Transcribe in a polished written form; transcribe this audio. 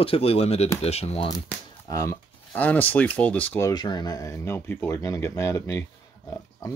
Relatively limited edition one. Honestly, full disclosure, and I know people are going to get mad at me, I'm